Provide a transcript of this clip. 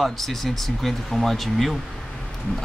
De 650 como a de 1000.